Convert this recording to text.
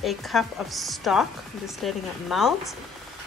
A cup of stock. I'm just letting it melt.